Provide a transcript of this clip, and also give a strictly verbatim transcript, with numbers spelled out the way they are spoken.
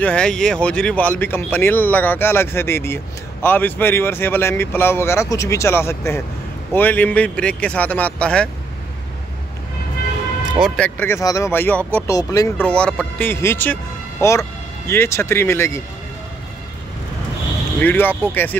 जो है ये होजरी वाल भी कंपनी लगा कर अलग से दे दी है। आप इसमें reversible M B plough वगैरह कुछ भी चला सकते हैं। Oil M B brake के साथ में आता है। और ट्रैक्टर के साथ में भाइयों आपको टोपलिंग, ड्रोवर पट्टी, हिच और ये छतरी मिलेगी। वीडियो आपको कैसी।